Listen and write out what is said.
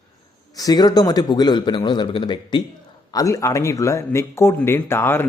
സിഗരറ്റോ മറ്റു പുകയില ഉൽപ്പന്നങ്ങളോ നിർമ്മിക്കുന്ന വ്യക്തി അതിൽ അടങ്ങിയിട്ടുള്ള നിക്കോട്ടിന്റെയും ടാറിന്റെയും